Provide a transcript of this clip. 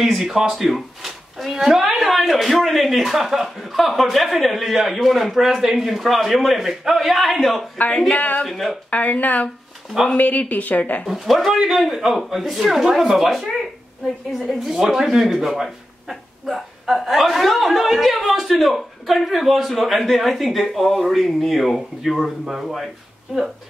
Easy costume. I mean, like, No, I know. You're in India. Oh, definitely, yeah. You want to impress the Indian crowd. You want to be, oh, yeah, I know. India wants to know. Arnav, वो मेरी T shirt है। What were you doing? Oh, This your wife's you my wife? T-shirt? Like, is this your What are you doing with my wife? Oh, no, India wants to know. Country wants to know. And I think they already knew you were with my wife. No.